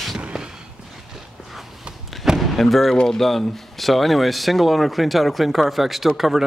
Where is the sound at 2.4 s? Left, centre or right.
Centre.